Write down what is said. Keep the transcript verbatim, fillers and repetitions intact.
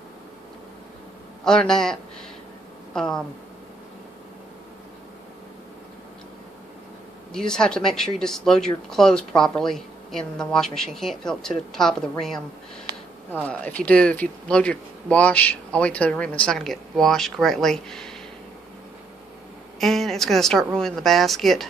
Other than that, um, you just have to make sure you just load your clothes properly in the wash machine. You can't fill it to the top of the rim. Uh, if you do, if you load your wash all the way to the rim, it's not gonna get washed correctly. And it's gonna start ruining the basket.